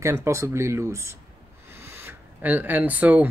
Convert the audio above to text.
Can possibly lose. And so.